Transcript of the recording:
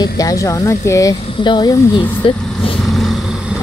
Chả rõ nó chè đo giống gì sức.